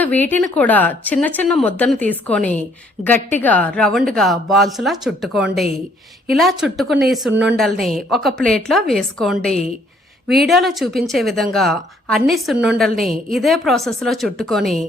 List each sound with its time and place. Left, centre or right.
0.0 s a woman's voice: centre
13.0 s a woman's voice: right
13.3 s speech: centre